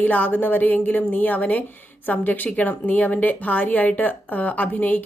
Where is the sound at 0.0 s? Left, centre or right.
Left.